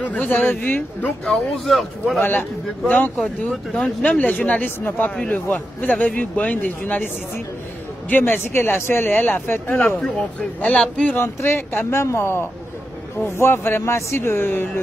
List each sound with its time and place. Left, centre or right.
0.0 s speech: centre
1.2 s speech: centre
3.7 s speech: centre
8.1 s speech: left
11.1 s speech: left